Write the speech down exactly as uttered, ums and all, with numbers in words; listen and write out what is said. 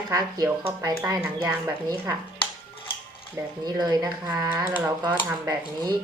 นะคะ เกี่ยวเข้าไปใต้หนังยางแบบนี้ค่ะ แบบนี้เลยนะคะ แล้วเราก็ทำแบบนี้